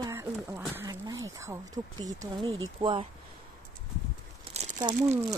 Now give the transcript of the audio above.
ว่า เอาอาหารมาให้เขาทุกปีตรงนี้ดีกว่า ก็มื้อ